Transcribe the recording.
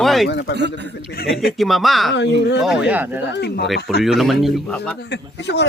Oy. Ito ti mama. Oh, yan. Repolyo naman yun. Mama.